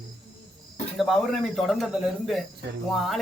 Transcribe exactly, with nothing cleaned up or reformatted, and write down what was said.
இந்த பௌர்ணமி தொடர்ந்ததுல இருந்து உன் ஆளு.